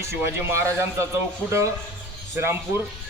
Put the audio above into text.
शिवाजी महाराजांचा चौक कुठं? श्रीरामपूर.